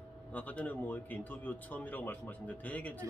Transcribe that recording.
아까 전에 뭐 이렇게 인터뷰 처음이라고 말씀하셨는데 대개 지금.